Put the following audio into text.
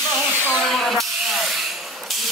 Behozta a lemaradását.